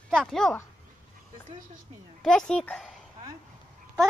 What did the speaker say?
Так, Лёва. Ты слышишь меня? Песик. А?